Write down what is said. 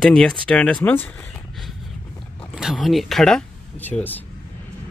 یَتھ سٹینڈَس منٛز تھاوہون یہِ کھڑا۔ وٕچھِو حظ۔